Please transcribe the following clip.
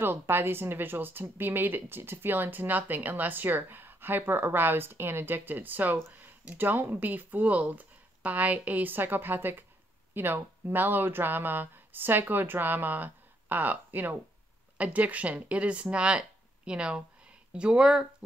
By these individuals to be made to feel into nothing unless you're hyper aroused and addicted. So don't be fooled by a psychopathic, you know, melodrama, psychodrama, you know, addiction. It is not, you know, your